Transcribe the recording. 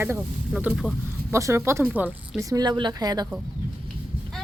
দেখো নতুন ফল, বছরের প্রথম ফল, বিসমিল্লাহ বলে খাইয়া দেখো।